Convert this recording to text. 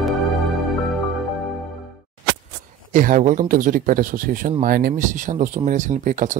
Hi, welcome to Exotic Pet Association. My name is Ishan. दोस्तों, मेरे channel पे एक अच्छा।